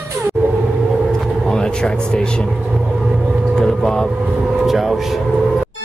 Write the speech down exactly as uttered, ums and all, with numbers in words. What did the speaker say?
On that track station. Billy Bob, Josh.